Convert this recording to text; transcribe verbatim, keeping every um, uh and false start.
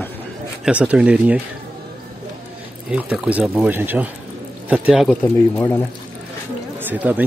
Essa torneirinha aí. Eita, coisa boa, gente, ó. Até a água tá meio morna, né? Você tá bem.